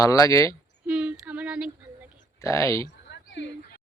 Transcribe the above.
ভাল লাগে? হুম, আমার অনেক ভালো লাগে। তাই? হুম।